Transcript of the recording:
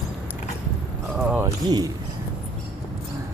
Oh, yeah.